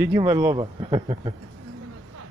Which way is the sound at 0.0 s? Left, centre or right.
Centre.